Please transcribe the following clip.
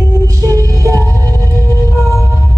一直等。